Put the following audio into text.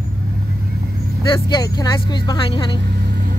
This gate, can I squeeze behind you, honey?